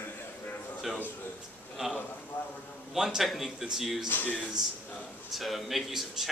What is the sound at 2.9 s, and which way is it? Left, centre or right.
Speech, centre.